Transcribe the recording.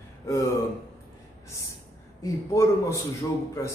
Impor o nosso jogo para